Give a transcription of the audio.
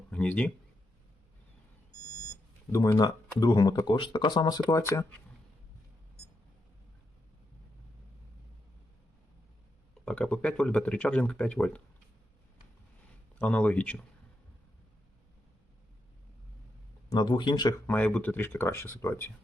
Гнізді. Думаю, на другому також така сама ситуація. Так, Apple 5 вольт, Battery Charging 5 вольт. Аналогічно. На двох інших має бути трішки краща ситуація.